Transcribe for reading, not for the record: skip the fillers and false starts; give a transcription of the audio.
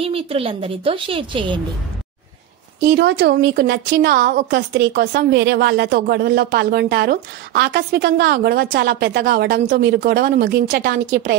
మిత్రులందరితో share చేయండి. ఈరోజు మీకు నచ్చిన ఒక స్త్రీ కోసం వేరే వాళ్ళతో గొడవల్లో పాల్గొంటారు. ఆకస్మికంగా ఆ గొడవ చాలా పెద్దగా అవడంతో మీరు గొడవను ముగించటానికి